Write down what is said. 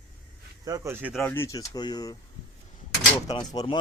Також гідравлічною двох трансформаторів.